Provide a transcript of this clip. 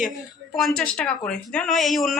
50 টাকা করে, জানো এই ওড়না।